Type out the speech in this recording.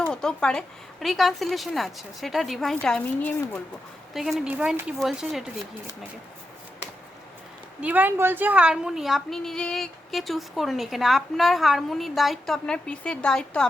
হতেও পারে। রিকনসিলিয়েশন আছে, সেটা ডিভাইন টাইমিংই আমি বলবো। তো এখানে ডিভাইন কি বলছে সেটা দেখি আপনাকে। ডিভাইন বলছে হারমোনি, আপনি নিজেকে চুজ করুন এখানে। আপনার হারমোনির দায়িত্ব, আপনার পিসের দায়িত্ব।